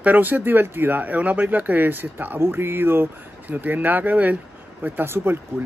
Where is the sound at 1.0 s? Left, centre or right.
Right.